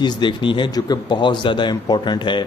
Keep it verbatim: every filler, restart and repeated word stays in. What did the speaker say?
चीज़ देखनी है जो कि बहुत ज़्यादा इंपॉर्टेंट है।